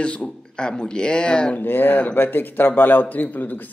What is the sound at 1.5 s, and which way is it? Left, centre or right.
Speech, left.